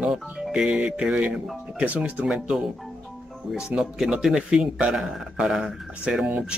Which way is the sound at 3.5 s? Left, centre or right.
Centre.